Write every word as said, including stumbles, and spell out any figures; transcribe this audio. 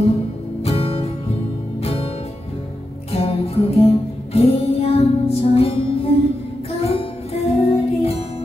결국엔 이어져 있는 것들이.